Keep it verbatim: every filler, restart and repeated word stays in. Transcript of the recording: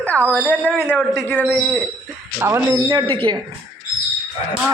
അവനെന്നെ പിന്നെ ഒട്ടിക്കണ നീ, അവൻ നിന്നെ ഒട്ടിക്കും. ആ.